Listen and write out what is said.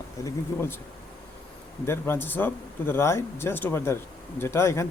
তাহলে কি কি বলছে? That branches off to the right just over the, যেটা এখান।